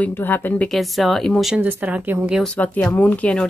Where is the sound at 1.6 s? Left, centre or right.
Right.